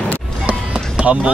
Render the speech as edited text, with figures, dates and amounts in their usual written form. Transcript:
Humble.